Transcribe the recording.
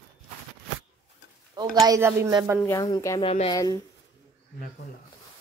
तो गाइस अभी मैं बन गया हूँ कैमरामैन।